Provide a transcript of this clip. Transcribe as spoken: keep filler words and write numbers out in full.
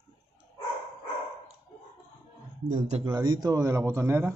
Del tecladito o de la botonera.